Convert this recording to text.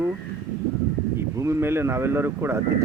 ಈ ಭೂಮಿ ಮೇಲೆ ನಾವೆಲ್ಲರೂ ಕೂಡ ಅತಿಥಿ.